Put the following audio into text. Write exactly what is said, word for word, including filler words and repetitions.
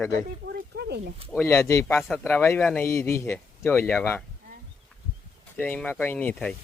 ગઈ. બધી પૂરી જ થઈ ગઈ ને. ઓલ્યા જે પાસતરા વાવ્યા ને ઈ રીહે, જો ઓલ્યા વા જે એમાં કઈ નહીં થાય.